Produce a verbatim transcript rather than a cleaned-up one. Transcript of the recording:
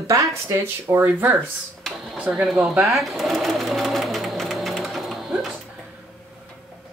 Back stitch or reverse. So we're gonna go back. Oops.